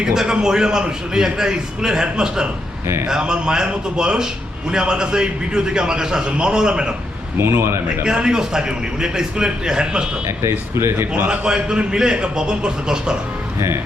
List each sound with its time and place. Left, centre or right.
0.0 s a man's voice: centre
7.3 s a man's voice: right
8.0 s a man's voice: centre
11.4 s a man's voice: right